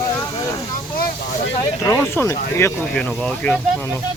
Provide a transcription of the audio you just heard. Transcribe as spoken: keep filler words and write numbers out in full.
ત્રણસો ને એક રૂપિયાનો ભાવ થયો આનો.